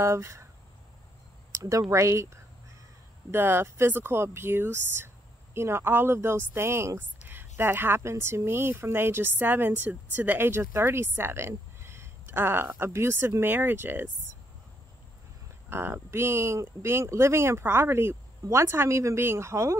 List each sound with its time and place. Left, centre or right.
0.0 s speech: right
1.5 s speech: right
15.7 s speech: right